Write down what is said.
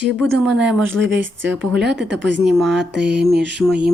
Чи буде у мене можливість погуляти та познімати між моїм